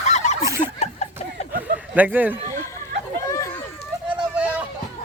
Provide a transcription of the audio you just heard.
দেখছেন?